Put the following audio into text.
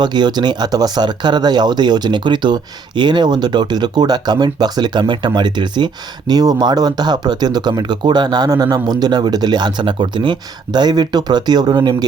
ಯೋಜನೆ ಅಥವಾ ಸರ್ಕಾರದ ಯಾವುದೇ ಯೋಜನೆ ಕುರಿತು ಏನೇ ಒಂದು ಡೌಟ್ ಇದ್ರೂ ಕೂಡ ಕಮೆಂಟ್ ಬಾಕ್ಸಲ್ಲಿ ಕಮೆಂಟ್ನ ಮಾಡಿ ತಿಳಿಸಿ. ನೀವು ಮಾಡುವಂತಹ ಪ್ರತಿಯೊಂದು ಕಮೆಂಟ್ಗೂ ಕೂಡ ನಾನು ನನ್ನ ಮುಂದಿನ ವಿಡಿಯೋದಲ್ಲಿ ಆನ್ಸರ್ನ ಕೊಡ್ತೀನಿ. ದಯವಿಟ್ಟು ಪ್ರತಿಯೊಬ್ಬರು ನಿಮಗೆ.